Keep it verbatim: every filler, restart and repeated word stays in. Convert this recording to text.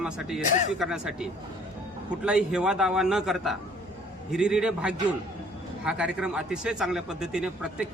साठी यशस्वी करण्यासाठी कुठलाही हेवा दावा न करता हिरिरीने भाग घेऊन हा कार्यक्रम अतिशय चांगल्या पद्धतीने प्रत्येक.